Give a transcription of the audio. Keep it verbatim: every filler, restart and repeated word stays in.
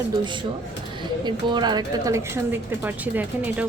দুইশো। এরপর আরেকটা কালেকশন দেখতে পাচ্ছি, দেখেন, এটাও।